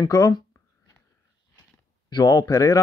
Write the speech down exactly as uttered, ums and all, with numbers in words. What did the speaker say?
Joao Pereira.